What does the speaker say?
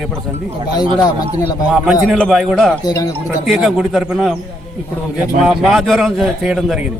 బావి కూడా మంచినీళ్ళ బావి కూడా ప్రత్యేకంగా గుడి తరపున ఇప్పుడు మా ఆధ్వర్యంలో చేయడం జరిగింది.